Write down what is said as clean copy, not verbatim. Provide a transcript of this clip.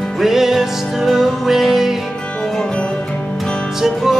Wished away for a simple.